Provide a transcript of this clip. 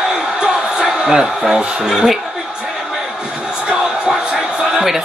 That bullshit. Wait. Wait a